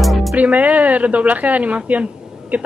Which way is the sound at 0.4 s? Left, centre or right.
Right.